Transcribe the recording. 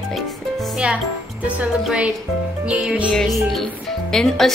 Places. Yeah, to celebrate New Year's Eve. In a